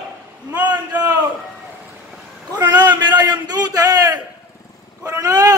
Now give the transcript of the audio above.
मान जाओ। कोरोना मेरा यमदूत है, कोरोना।